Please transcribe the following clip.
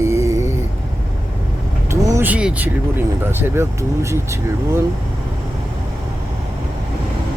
2시 7분입니다. 새벽 2시 7분.